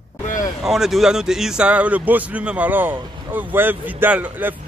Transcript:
On est toujours dans notre Issa, le boss lui-même alors. Vous voyez Vidal,